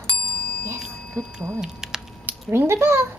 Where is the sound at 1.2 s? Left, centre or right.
Right.